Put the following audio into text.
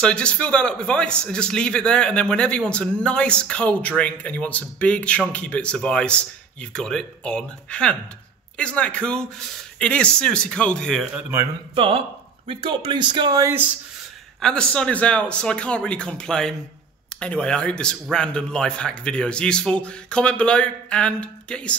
So just fill that up with ice and just leave it there. And then whenever you want a nice cold drink and you want some big chunky bits of ice, you've got it on hand. Isn't that cool? It is seriously cold here at the moment, but we've got blue skies and the sun is out, so I can't really complain. Anyway, I hope this random life hack video is useful. Comment below and get yourself